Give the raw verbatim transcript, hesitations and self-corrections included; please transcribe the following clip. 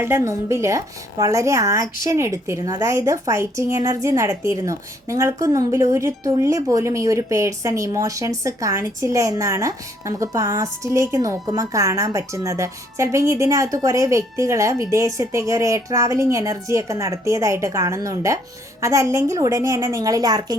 മുമ്പിൽ വളരെ ആക്ഷൻ എടുത്തിരുന്നു, അതായത് ഫൈറ്റിംഗ് എനർജി നടത്തിയിരുന്നു. നിങ്ങൾക്ക് മുമ്പിൽ ഒരു തുള്ളി പോലും ഈ ഒരു പേഴ്സൺ ഇമോഷൻസ് കാണിച്ചില്ല എന്നാണ് നമുക്ക് പാസ്റ്റിലേക്ക് നോക്കുമ്പോൾ കാണാൻ പറ്റുന്നത്. ചിലപ്പോൾ ഇതിനകത്ത് കുറേ വ്യക്തികൾ വിദേശത്തേക്ക് ഒരു എയർ ട്രാവലിംഗ് എനർജിയൊക്കെ നടത്തിയതായിട്ട് കാണുന്നുണ്ട്. അതല്ലെങ്കിൽ ഉടനെ തന്നെ നിങ്ങളിൽ ആർക്കെങ്കിലും